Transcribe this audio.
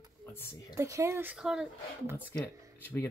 Let's see here. The can is called. Should we get